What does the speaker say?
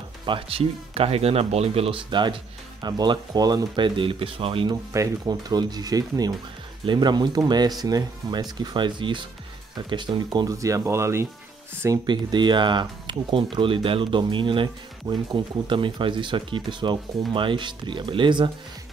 Partir carregando a bola em velocidade, a bola cola no pé dele, pessoal. Ele não perde o controle de jeito nenhum. Lembra muito o Messi, né? O Messi que faz isso, essa questão de conduzir a bola ali sem perder o controle dela, o domínio, né? O Nkunku também faz isso aqui, pessoal, com maestria, beleza?